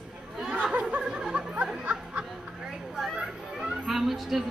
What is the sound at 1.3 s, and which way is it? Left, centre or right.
Speech, right.